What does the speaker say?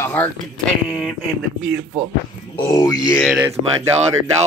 Harkotan and the beautiful. Oh yeah, that's my daughter.